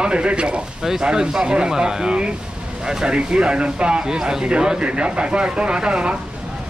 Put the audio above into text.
买买著无？哎，盛行嘛来啊！来，12支来200，来，这个肉卷200块，都拿到了吗？